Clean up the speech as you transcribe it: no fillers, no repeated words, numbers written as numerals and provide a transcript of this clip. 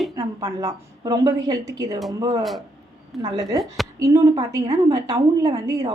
நம்ம பண்ணலாம். ரொம்பவே ஹெல்த்துக்கு இது ரொம்ப நல்லது. இன்னொன்று பார்த்தீங்கன்னா, நம்ம டவுனில் வந்து இது.